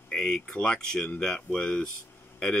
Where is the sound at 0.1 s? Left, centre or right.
Centre.